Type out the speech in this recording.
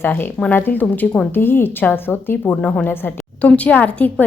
आहे. मनातील तुमची कोणतीही इच्छा असो, ती पूर्ण होण्यासाठी तुमची आर्थिक.